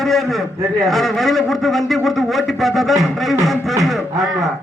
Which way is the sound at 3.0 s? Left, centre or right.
Right.